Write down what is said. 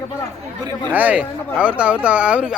ஏய், அவர் தான், அவர் தான், அவருக்கு.